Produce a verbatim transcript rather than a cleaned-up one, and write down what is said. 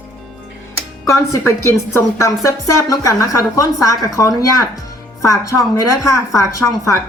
ก่อนสิไปกินส้มตำแซ่บๆน้ำกันนะคะ ทุกคนสากับขออนุญาต ฝากช่องเลยด้วยค่ะ ฝากช่องฝาก